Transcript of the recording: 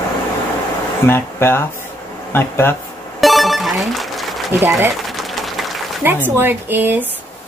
Macbeth. Macbeth. Okay. You got it? Next word is